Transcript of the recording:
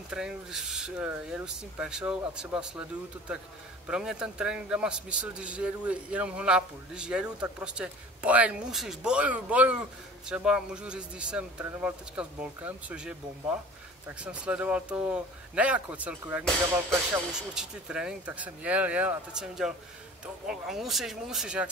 Trénink, když jedu s tím Pešou a třeba sleduju to, tak pro mě ten trénink nemá smysl, když jedu jenom ho napůl. Když jedu, tak prostě pojď, musíš, bojuj, bojuj. Třeba můžu říct, když jsem trénoval teďka s Bolkem, což je bomba, tak jsem sledoval to ne jako celkově, jak mi dával Peša už určitý trénink, tak jsem jel, jel a teď jsem viděl, to a musíš, musíš, jak.